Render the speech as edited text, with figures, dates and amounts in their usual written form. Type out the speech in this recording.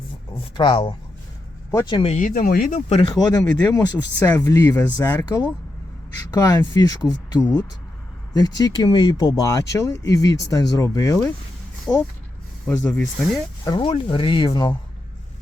Вправо. Потім ми їдемо, їдемо, переходимо і дивимося все в ліве зеркало. Шукаємо фішку тут. Як тільки ми її побачили і відстань зробили, оп, ось до відстані, руль рівно.